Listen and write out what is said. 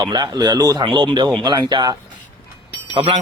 แล้วเหลือรูถังลมเดี๋ยวผมกำลัง